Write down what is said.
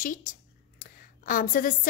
Sheet. So this